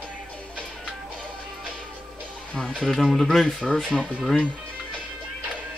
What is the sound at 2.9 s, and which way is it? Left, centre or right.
Speech, centre.